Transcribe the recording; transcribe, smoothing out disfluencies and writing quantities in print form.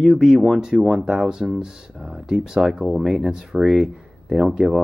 UB121,000s, deep cycle, maintenance free. They don't give